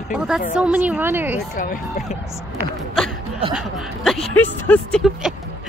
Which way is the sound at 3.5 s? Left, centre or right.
Centre.